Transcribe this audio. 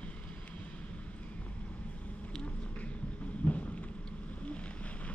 (no speech)